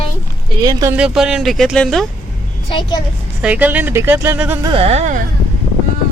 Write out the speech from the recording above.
ಏನು ತಂದೆಯಪ್ಪ ನೀನು ಡಿಕತ್ಲೆಂದು? Cycle. Cycle ನಿಂದ ಡಿಕತ್ಲೆಂದ ತಂದದ?